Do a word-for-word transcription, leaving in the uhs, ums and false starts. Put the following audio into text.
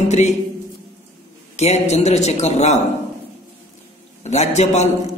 મંત્રી કે ચંદ્રશેખર રાવ, રાજ્યપાલ.